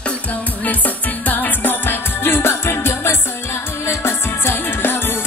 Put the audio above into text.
คือเก่าเลยสักทีบ่าวจะบอกไปอยู่บ้านคนเดียวมาสลายเลยตัดสินใจไปหาผู้